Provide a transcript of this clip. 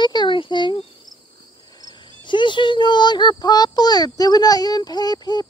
Everything. See, this is no longer popular. They would not even pay people.